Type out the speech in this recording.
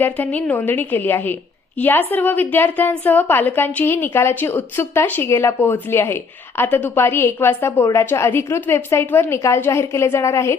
विद्यार्थ्यांनी नोंदणी केली आहे. या सर्व विद्यार्थ्यांसह पालकांचीही निकालाची उत्सुकता शिगेला पोहोचली आहे. आता दुपारी 1 वाजता बोर्डाच्या अधिकृत वेबसाईटवर निकाल जाहीर केले जाणार आहेत.